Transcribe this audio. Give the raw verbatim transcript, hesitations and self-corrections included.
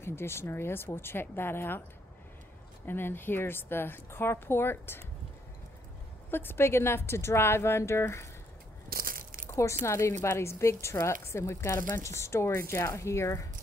Conditioner is. We'll check that out. And then here's the carport. Looks big enough to drive under. Of course, not anybody's big trucks, and we've got a bunch of storage out here.